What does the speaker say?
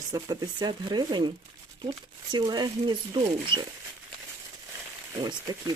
За 50 гривень тут ціле гніздо вже. Ось такі.